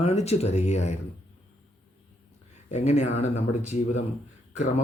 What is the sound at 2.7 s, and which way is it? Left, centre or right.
Speech, left.